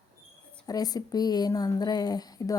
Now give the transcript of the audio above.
Recipe ಏನು ಅಂದರೆ ಇದು.